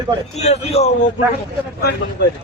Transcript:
তুই।